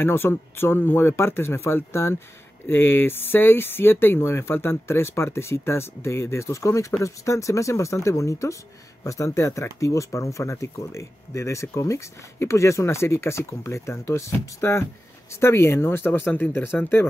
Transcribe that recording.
No, son 9 partes, me faltan 6, 7 y 9. Me faltan 3 partecitas de estos cómics, pero se me hacen bastante bonitos, bastante atractivos para un fanático de DC Comics. Y pues ya es una serie casi completa, entonces está bien, ¿no? Está bastante interesante.